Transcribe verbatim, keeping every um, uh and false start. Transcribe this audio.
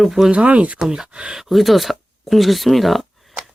본 상황이 있을 겁니다. 거기서 사- 공식을 씁니다.